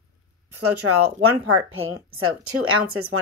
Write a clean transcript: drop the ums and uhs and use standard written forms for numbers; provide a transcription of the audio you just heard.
Floetrol, 1 part paint. So 2 ounces, 1